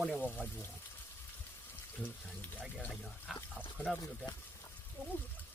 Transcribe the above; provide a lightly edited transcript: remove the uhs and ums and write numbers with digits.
와가지고 경산 이야기해가지고 큰아버지가 배 너무.